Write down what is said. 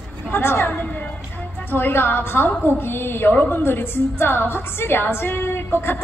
받치면 안 된대요. 저희가 다음 곡이 여러분들이 진짜 확실히 아실 것 같은.